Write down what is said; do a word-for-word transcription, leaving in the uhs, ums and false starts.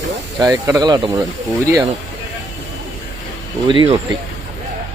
ചായക്കടകളാട്ടോ മുഴുവൻ. പൂരിയാണ്, പൂരി, റൊട്ടി.